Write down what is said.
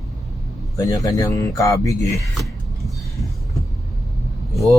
Kanya-kanyang kabig eh. Oh.